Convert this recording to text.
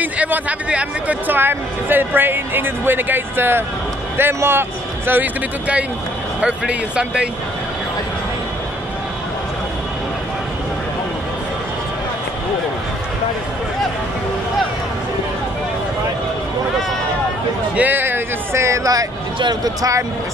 Everyone's having a good time, celebrating England's win against Denmark. So it's going to be a good game, hopefully on Sunday. Yeah, just saying, like, enjoy a good time.